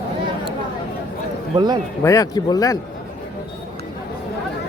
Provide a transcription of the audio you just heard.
বললেন ভাইয়া, কি বললেন?